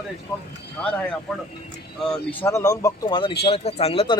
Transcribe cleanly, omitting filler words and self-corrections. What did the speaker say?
Stall छान आहे. आपण निशाणा लावून बघतो. माझा निशाणा इतका चांगला तर.